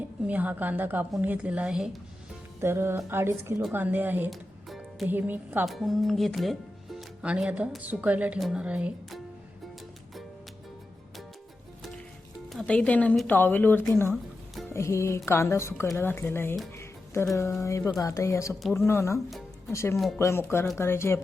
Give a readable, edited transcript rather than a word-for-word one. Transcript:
मी हा कांदा कापून घेतलेला आहे. तर 2.5 किलो कांदे आहेत, तर हे मी कापून घेतले आणि आता सुकायला ठेवणार आहे. आता इथे ना मी टॉवेलवरती ना हे कांदा सुकायला घातलेला आहे. तर हे बघा, आता हे असं पूर्ण ना असे मोकळे मोकळे करायचे.